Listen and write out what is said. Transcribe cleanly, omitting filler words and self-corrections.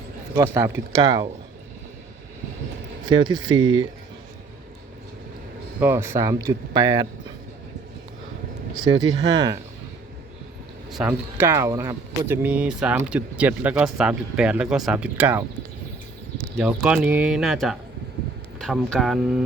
แล้วก็ 3.9 เซลล์ที่ 4 ก็ 3.8 เซลล์ที่ 5 3.9 นะครับ ก็จะมี 3.7 แล้วก็ 3.8 แล้วก็ 3.9 เดี๋ยวก้อนนี้น่าจะทำการ